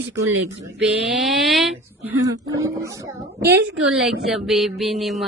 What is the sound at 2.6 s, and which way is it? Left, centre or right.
Speech, right.